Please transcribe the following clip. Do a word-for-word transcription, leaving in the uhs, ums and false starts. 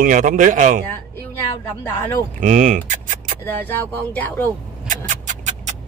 Nhau thấm thiết không? Dạ, yêu nhau đậm đà luôn. Ừ. Đời sau con cháu luôn.